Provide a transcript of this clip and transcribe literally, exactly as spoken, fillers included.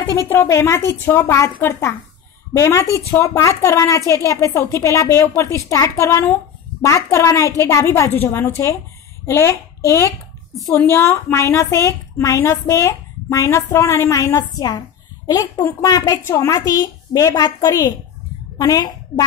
મિત્રો, બેમાંથી છ બાદ કરતા, બેમાંથી છ બાદ કરવાના છે, એટલે આપણે સૌથી પહેલાં બે ઉપરથી સ્ટાર્ટ કરવાનું. બાદ કરવાના એટલે ડાબી બાજુ જવાનું છે. એટલે એક, શૂન્ય, માઇનસ એક, માઇનસ બે, માઇનસ ત્રણ અને માઇનસ ચાર. એટલે ટૂંકમાં આપણે છમાંથી બે બાદ કરીએ અને.